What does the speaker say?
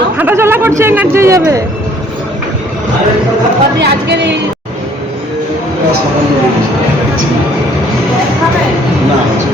হাঁটা চলা করছে, এনার্জি যাবে। আজকের এই না।